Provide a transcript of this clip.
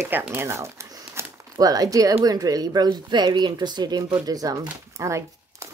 At me now. Well, I weren't really, but I was very interested in Buddhism, and I